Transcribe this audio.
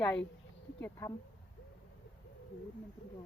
หญ่ขี้เกียจทำโอ้ยมันเป็นดอก